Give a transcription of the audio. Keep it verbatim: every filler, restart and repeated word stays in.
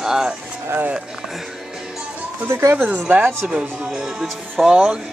Uh, uh, what the crap is that supposed to be? It's frog?